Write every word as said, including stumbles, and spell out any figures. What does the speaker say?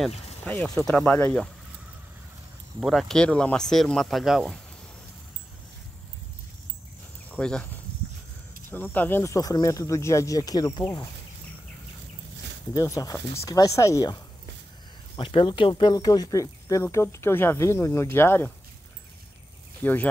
Tá aí, ó, o seu trabalho aí, ó. Buraqueiro, lamaceiro, matagal, ó. Coisa. Você não tá vendo o sofrimento do dia a dia aqui do povo? Entendeu? Só diz que vai sair, ó. Mas pelo que eu, pelo que eu, pelo que eu, que eu já vi no, no diário, que eu já